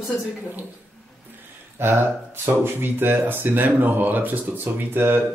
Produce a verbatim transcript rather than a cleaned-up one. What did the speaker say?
Se zvyknout. A co už víte, asi ne mnoho, ale přesto, co víte.